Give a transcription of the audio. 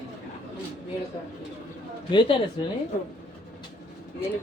Metar ಹೆಸರು.